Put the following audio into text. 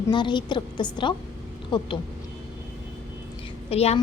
वेदनारहित रक्तस्राव होतो. तर या.